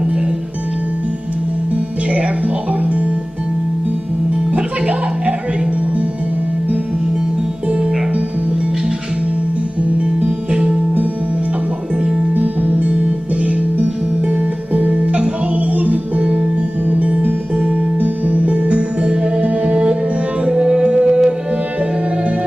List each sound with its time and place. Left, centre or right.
2.4 s music: right
4.5 s music: right
10.5 s music: right
13.4 s music: right
14.7 s music: right
15.6 s music: right
17.6 s music: right
19.4 s music: right
20.4 s music: right